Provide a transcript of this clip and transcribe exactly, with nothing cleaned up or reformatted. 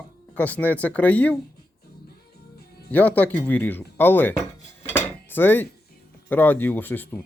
коснеться країв, я так і виріжу. Але цей радіус ось тут.